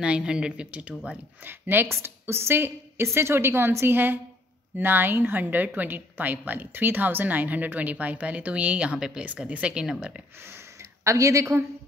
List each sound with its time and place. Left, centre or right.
0.0 s a woman's voice: centre
10.4 s speech: right